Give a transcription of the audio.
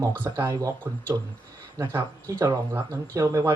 หมอกสกายวอล์กคนจนนะครับที่จะรองรับนักท่องเที่ยวไม่ว่า